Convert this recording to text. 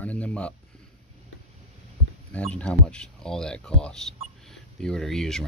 Running them up. Imagine how much all that costs if you were to use.